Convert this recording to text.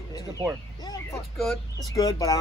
It's a good pour. Yeah, it's good. It's good, but I